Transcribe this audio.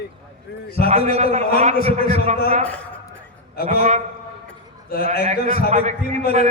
স্বাধীনতার মহান ঘোষকের সন্তান এবং একজন সাবেক তিনবারের।